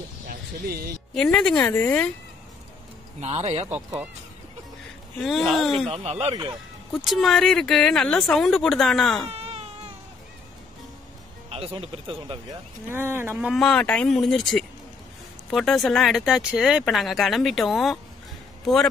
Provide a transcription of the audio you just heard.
Actually என்னதுங்க அது? நாரையா கொக்கோ? நல்லா இருக்கு, குச்சி மாதிரி இருக்கு. நல்லா சவுண்ட் போடுதானா? அது சவுண்ட் பெருசா சவுண்டா இருக்கு. நம்ம அம்மா டைம் முடிஞ்சிருச்சு. போட்டோஸ் எல்லாம் எடுத்தாச்சு. இப்ப நாங்க கிளம்பிட்டோம். போற.